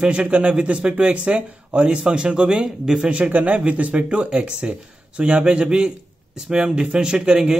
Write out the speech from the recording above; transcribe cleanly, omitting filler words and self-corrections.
Differentiate करना है with respect to x से और इस फंक्शन को भी डिफ्रेंशिएट करना है with respect to x से। सो यहाँ पे जब भी इसमें हम डिफ्रेंशिएट करेंगे।